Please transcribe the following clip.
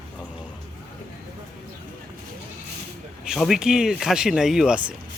সবই কি খাসি না ইও আছে?